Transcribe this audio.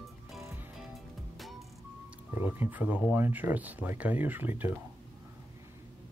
We're looking for the Hawaiian shirts like I usually do.